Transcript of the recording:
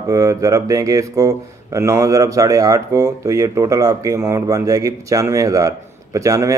ज़रब देंगे इसको 9 ज़रब 8.5 को, तो ये टोटल आपकी अमाउंट बन जाएगी 95,000। 95।